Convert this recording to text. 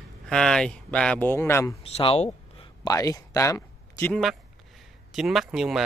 2, 3, 4, 5, 6, 7, 8, 9 mắt. 9 mắt nhưng mà.